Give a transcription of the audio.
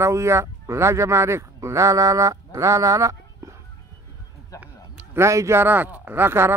لا جمارك، لا لا لا لا لا لا، لا إيجارات، لا كهرباء.